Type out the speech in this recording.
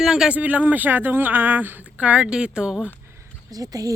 Lang guys, walang masyadong car dito. Kasi tahimik.